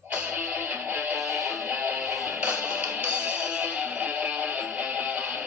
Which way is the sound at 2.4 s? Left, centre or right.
Right.